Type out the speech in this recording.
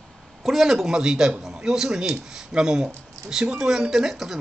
これがね、僕まず言いたいことなの。要するに、仕事を辞めてね、例えば。